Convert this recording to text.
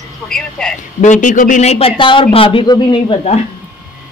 थोड़ी होता है। बेटी को भी नहीं पता और भाभी को भी नहीं पता।